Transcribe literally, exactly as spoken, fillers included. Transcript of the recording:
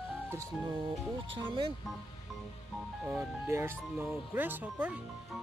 There's no Ultraman. Oh, there's no grasshopper.